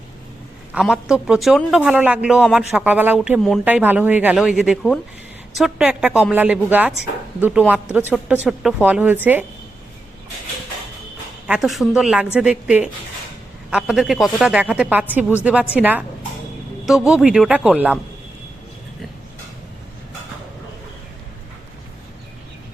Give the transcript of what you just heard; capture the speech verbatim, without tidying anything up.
আমার তো প্রচণ্ড ভালো লাগলো, আমার সকালবেলা উঠে মনটাই ভালো হয়ে গেল। এই যে দেখুন, ছোট্ট একটা কমলা লেবু গাছ, দুটো মাত্র ছোট্ট ছোট্ট ফল হয়েছে। এত সুন্দর লাগছে দেখতে, আপনাদেরকে কতটা দেখাতে পাচ্ছি বুঝতে পারছি না, তবুও ভিডিওটা করলাম।